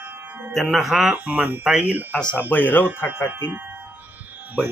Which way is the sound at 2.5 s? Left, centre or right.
Left.